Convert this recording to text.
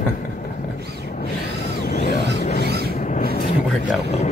Yeah, didn't work out well.